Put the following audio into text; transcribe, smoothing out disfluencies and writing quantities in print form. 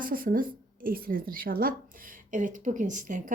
Nasılsınız? İyisinizdir inşallah. Evet, bugün sizlerin